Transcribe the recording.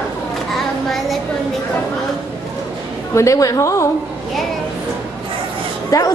I like when they go home. When they went home? Yes. That was.